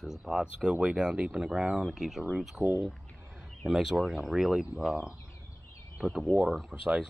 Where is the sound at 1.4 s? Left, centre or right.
Centre.